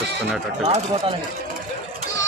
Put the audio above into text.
చూసుకునేటట్టుగా.